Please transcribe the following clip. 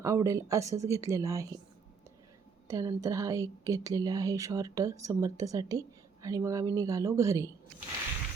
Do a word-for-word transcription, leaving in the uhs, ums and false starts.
आवडेल असंच घेतलेला आहे. त्यानंतर हा एक घेतलेला आहे शॉर्ट समर्थसाठी आणि मग आम्ही निघालो घरी.